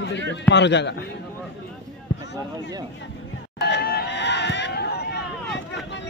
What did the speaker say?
पार हो जाएगा।